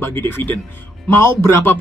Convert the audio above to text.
Bagi dividen. Mau berapa.